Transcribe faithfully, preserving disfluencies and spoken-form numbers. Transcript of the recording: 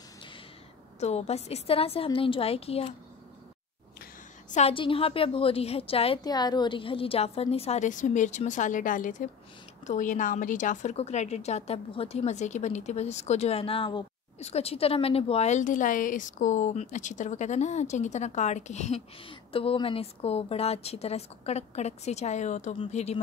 तो बस इस तरह से हमने इंजॉय किया। साथ जी यहाँ पे अब हो रही है चाय तैयार हो रही है। अली जाफ़र ने सारे इसमें मिर्च मसाले डाले थे, तो ये नाम अली जाफ़र को क्रेडिट जाता है। बहुत ही मज़े की बनी थी। बस इसको जो है ना वो इसको अच्छी तरह मैंने बॉयल दिलाए, इसको अच्छी तरह वो कहते हैं ना चंगी तरह काट के, तो वो मैंने इसको बड़ा अच्छी तरह इसको कड़क कड़क सी चाय हो तो फिर ही।